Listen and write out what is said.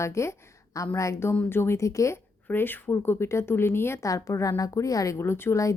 লাগে। আমরা একদম জমি থেকে ফ্রেশ ফুলকপিটা তুলে নিয়ে তারপর রান্না করি, আর এগুলো চুলায়।